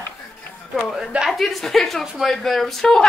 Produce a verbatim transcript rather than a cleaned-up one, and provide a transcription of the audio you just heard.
Bro, I think this picture looks way better. I'm so